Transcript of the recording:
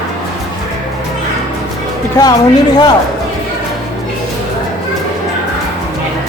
พี่ข้าวมาทางนี้พี่ข้าว